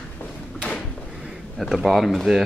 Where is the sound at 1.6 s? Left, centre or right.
Centre.